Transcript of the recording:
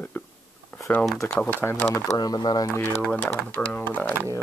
Filmed a couple times on the broom and then on you, and then on the broom and then on you.